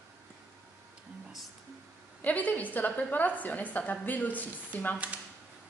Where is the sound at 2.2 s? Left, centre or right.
Left.